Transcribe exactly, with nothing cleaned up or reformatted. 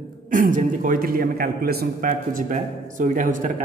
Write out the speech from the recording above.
ଯେମିତି କହିଥିଲି, ଆମେ କାଲକୁଲେସନ୍ ପାର୍ଟକୁ ଯିବା। ସୋ ଏଇଟା ହେଉଛି ତାର।